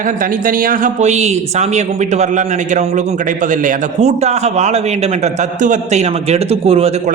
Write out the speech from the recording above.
தனித்தனியாக போய் சாமியை கும்பிட்டு வரலாம்னு நினைக்கிறவங்களுக்கும் கிடைப்பதில்லை. அந்த கூட்டாக வாழ வேண்டும் என்ற தத்துவத்தை நமக்கு எடுத்து கூறுவது.